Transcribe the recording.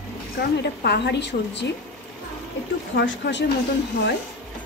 কারণ এটা পাহাড়ি সবজি, একটু খসখসে মতন হয়।